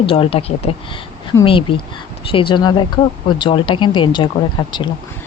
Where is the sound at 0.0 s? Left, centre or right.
Left.